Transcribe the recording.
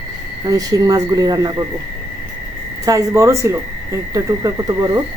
আমি শিং মাছগুলি রান্না করব। সাইজ বড় ছিল, একটা টুকরা কত বড়।